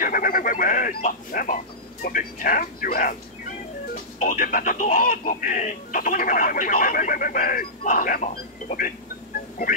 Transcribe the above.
Wait, wait, wait, wait, wait. Grandma, what big hands you have. Oh, the better to all cookie. Wait, wait, wait, wait, wait, wait, wait, wait. Grandma, what big.